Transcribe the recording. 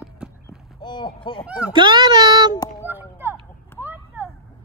Oh. Got him!